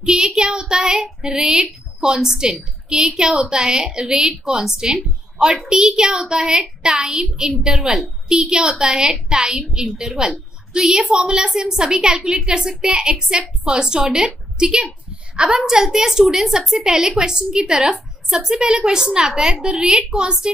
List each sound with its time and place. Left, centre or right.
0.0 s a woman's voice: centre